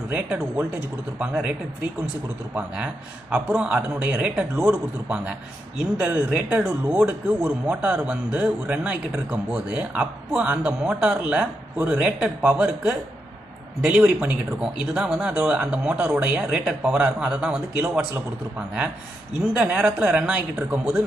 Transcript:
Rated voltage கொடுத்துருப்பாங்க, rated frequency கொடுத்துருப்பாங்க, அப்புறம் அதனுடைய ரேட்டட் லோடு கொடுத்துருப்பாங்க. இந்த ரேட்டட் லோடுக்கு ஒரு மோட்டார் வந்து ரன் ஆகிக்கிட்டு இருக்கும்போது அப்போ அந்த மோட்டாரில் ஒரு ரேட்டட் பவருக்கு டெலிவரி பண்ணிக்கிட்டு இருக்கோம். இதுதான் வந்து அந்த மோட்டாருடைய ரேட்டட் பவராக இருக்கும். அதை தான் வந்து கிலோ வாட்ஸில் கொடுத்துருப்பாங்க. இந்த நேரத்தில் ரன் ஆகிக்கிட்டு இருக்கும்போது.